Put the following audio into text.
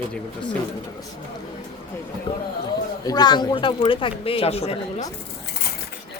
এই যেগুলো সেম আছে। পুরো আঙ্গুলটা ভরে থাকবে এই ডিজাইনগুলো।